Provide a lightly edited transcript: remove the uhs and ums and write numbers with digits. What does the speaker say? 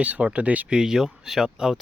For today's video, shout out.